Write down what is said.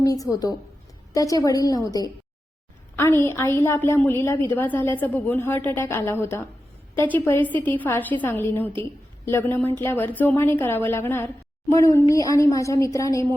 मीच होतो. त्याचे वडील नव्हते आणि आईला आपल्या मुलीला विधवा झाल्याचं बघून हार्ट अटॅक आला होता. त्याची परिस्थिती फारशी चांगली नव्हती. लग्न म्हटल्यावर जोमाने करावं लागणार, म्हणून मी आणि माझ्या मित्राने.